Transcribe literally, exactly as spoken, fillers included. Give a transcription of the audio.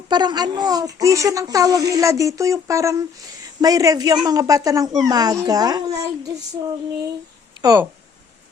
Parang ano, tuition ang tawag nila dito, yung parang may review ang mga bata ng umaga. You don't like this, mommy. Oh.